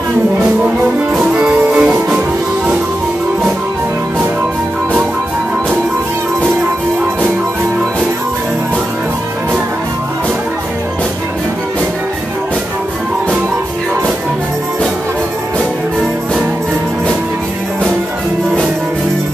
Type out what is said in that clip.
(no speech)